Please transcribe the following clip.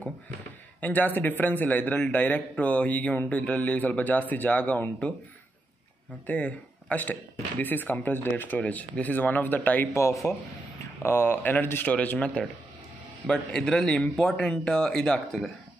ಏನು ಜಾಸ್ತಿ ಡಿಫ್ರೆನ್ಸ್ ಇಲ್ಲ. ಇದರಲ್ಲಿ ಡೈರೆಕ್ಟ್ ಹೀಗೆ ಉಂಟು, ಇದರಲ್ಲಿ ಸ್ವಲ್ಪ ಜಾಸ್ತಿ ಜಾಗ ಉಂಟು ಮತ್ತು ಅಷ್ಟೇ. This is compressed air storage. This is one of the type of energy storage method. But ಇದರಲ್ಲಿ ಇಂಪಾರ್ಟೆಂಟ್ ಇದಾಗ್ತದೆ.